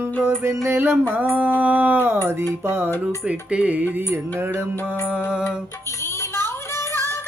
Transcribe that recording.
వెన్నెలమ్మా, దీపాలు పెట్టేది ఎన్నడమ్మా. ఈ మౌన.